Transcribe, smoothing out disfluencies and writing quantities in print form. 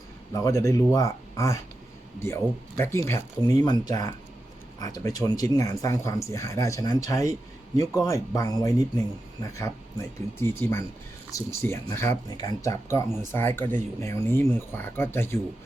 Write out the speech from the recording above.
เราก็จะได้รู้ว่าอ่ะ เดี๋ยว backing pad ตรงนี้มันจะ อาจจะไปชนชิ้นงานสร้างความเสียหายได้ ฉะนั้นใช้นิ้วก้อยบังไว้นิดนึงนะครับ ในพื้นที่ที่มันสุ่มเสี่ยงนะครับ ในการจับก็มือซ้ายก็จะอยู่แนวนี้ มือขวาก็จะอยู่